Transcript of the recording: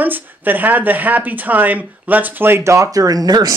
That had the happy time, let's play doctor and nurse.